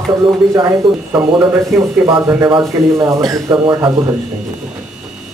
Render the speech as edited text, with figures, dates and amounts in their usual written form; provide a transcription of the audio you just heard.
सब लोग भी चाहें तो संबोधन रखें, उसके बाद धन्यवाद के लिए मैं आमंत्रित करूंगा ठाकुर हरीश सिंह जी को।